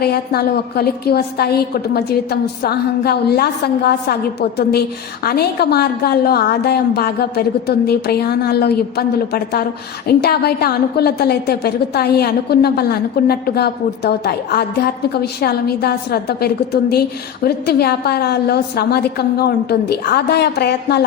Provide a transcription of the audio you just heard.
ప్రయత్నాలు ఒక కొలిక్కి వస్తాయి. కుటుంబ జీవితం ఉత్సాహంగా ఉల్లాసంగా సాగిపోతుంది. అనేక మార్గాల్లో ఆదాయం బాగా పెరుగుతుంది. ప్రయాణాల్లో ఇబ్బందులు పడతారు. ఇంటా బయట అనుకూలతలు అయితే పెరుగుతాయి. అనుకున్న పనులు అనుకున్నట్టుగా పూర్తవుతాయి. ఆధ్యాత్మిక విషయాల మీద శ్రద్ధ పెరుగుతుంది. వృత్తి వ్యాపారాల్లో శ్రమ అధికంగా ఉంటుంది. ఆదాయ ప్రయత్నాలు.